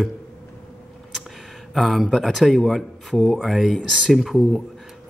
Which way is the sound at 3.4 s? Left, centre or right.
Centre.